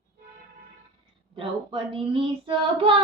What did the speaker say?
દ્રૌપદીની સભા.